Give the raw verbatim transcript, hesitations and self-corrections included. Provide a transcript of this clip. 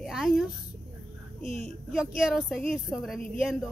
Años y yo quiero seguir sobreviviendo.